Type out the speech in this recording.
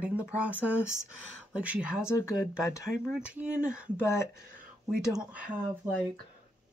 The process, like she has a good bedtime routine, but we don't have like